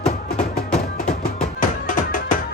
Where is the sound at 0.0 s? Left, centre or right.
Left.